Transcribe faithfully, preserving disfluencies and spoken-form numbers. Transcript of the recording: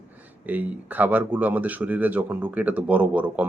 এই খাবারগুলো আমাদের শরীরে যখন ঢুকে, এটা তো বড় বড় কম।